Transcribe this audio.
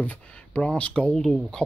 Of brass, gold or copper.